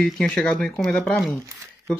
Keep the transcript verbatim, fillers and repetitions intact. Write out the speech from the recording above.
Tinha chegado uma encomenda pra mim. Eu